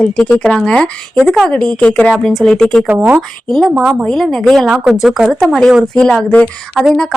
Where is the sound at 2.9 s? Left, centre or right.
Right.